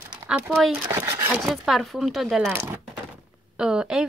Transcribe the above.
Apoi, acest parfum tot de la Avon.